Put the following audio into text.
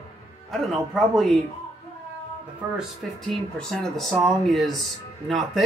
I don't know, probably the first 15% of the song is not there.